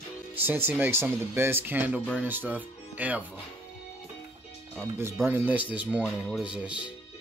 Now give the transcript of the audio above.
Scentsy makes some of the best candle burning stuff ever. I'm just burning this morning. What is this?